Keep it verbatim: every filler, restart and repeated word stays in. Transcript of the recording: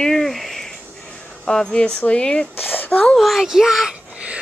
Obviously. Oh my god!